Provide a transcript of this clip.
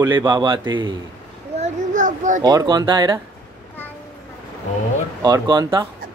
भोले बाबा थे। और कौन था आयरा? और कौन था?